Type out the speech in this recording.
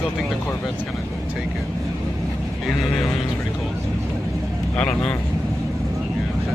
Still think the Corvette's gonna take it. Even though the other one looks pretty cool. I don't know. Yeah.